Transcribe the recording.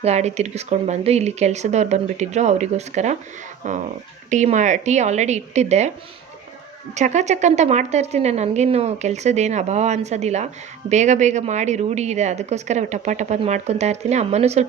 ಗಾಡಿ ತಿರುಗಿಸ್ಕೊಂಡು ಬಂದು ಇಲ್ಲಿ ಕೆಲಸದವ್ರು ಬಂದುಬಿಟ್ಟಿದ್ರು, ಅವರಿಗೋಸ್ಕರ ಟೀ ಆಲ್ರೆಡಿ ಇಟ್ಟಿದ್ದೆ. ಚಕ ಚಕ್ ಅಂತ ಮಾಡ್ತಾಯಿರ್ತೀನಿ, ನನಗೇನು ಕೆಲಸದ್ದೇನು ಅಭಾವ ಅನ್ಸೋದಿಲ್ಲ. ಬೇಗ ಬೇಗ ಮಾಡಿ ರೂಢಿ ಇದೆ, ಅದಕ್ಕೋಸ್ಕರ ಟಪ ಟಪ ಅಂತ ಮಾಡ್ಕೊತಾ ಇರ್ತೀನಿ. ಅಮ್ಮನೂ ಸ್ವಲ್ಪ.